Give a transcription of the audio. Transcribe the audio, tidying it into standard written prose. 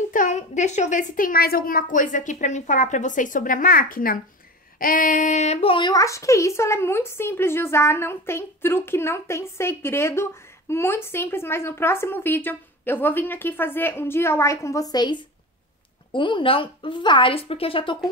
Então, deixa eu ver se tem mais alguma coisa aqui pra mim falar pra vocês sobre a máquina. Bom, eu acho que é isso, ela é muito simples de usar, não tem truque, não tem segredo, muito simples, mas no próximo vídeo eu vou vir aqui fazer um DIY com vocês. Um não, vários, porque eu já tô com